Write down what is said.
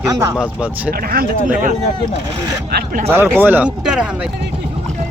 কিরকম মাছ বাজছে দেখেন। জালার কমাইলা।